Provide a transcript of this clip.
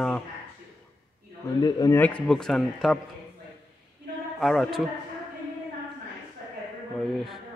On your Xbox and tap R2 like this.